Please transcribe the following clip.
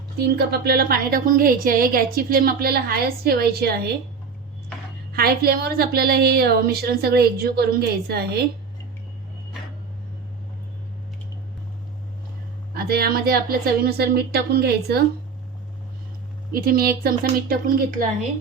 3 cup आपल्याला पाणी टाकून घ्यायचे आहे. गॅसची फ्लेम आपल्याला हायच ठेवायची आहे. हाय फ्लेमवरच आपल्याला हे मिश्रण सगळं एकजीव करून घ्यायचं आहे. आता यामध्ये आपल्या चवीनुसार मीठ टाकून घ्यायचं. इथे मी 1 चमचा मीठ टाकून घेतलं आहे.